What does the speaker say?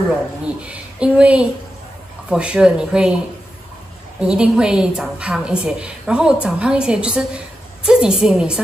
容易，因为 for sure 你一定会长胖一些，然后长胖一些就是自己心理上。